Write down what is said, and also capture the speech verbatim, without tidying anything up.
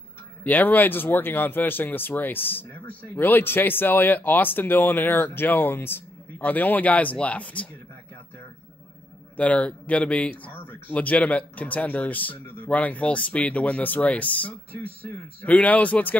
Yeah, everybody just working on finishing this race. Really, Chase Elliott, Austin Dillon, and Erik Jones are the only guys left that are gonna be legitimate contenders running full speed to win this race. Who knows what's gonna